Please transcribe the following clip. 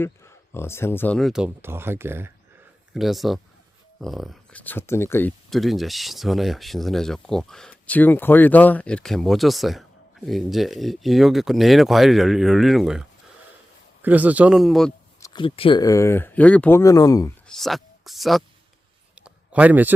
생산을 좀 더 하게. 그래서 쳤더니까 잎들이 이제 신선해요. 신선해졌고 지금 거의 다 이렇게 멎었어요. 이제 여기 내년에 과일이 열리는 거예요. 그래서 저는 뭐 그렇게 여기 보면은 싹 싹 과일이 며칠